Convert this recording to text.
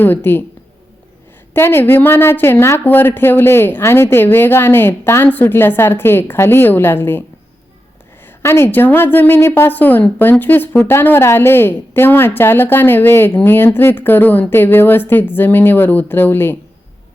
होती. त्याने विमानाचे नाक वर ठेवले आणि ते वेगाने ताण सुटल्यासारखे खाली येऊ लागले. आणि जेव्हा जमिनीपासून 25 फुटांवर आले, तेव्हा चालकाने वेग नियंत्रित करून ते व्यवस्थित जमिनीवर उतरवले.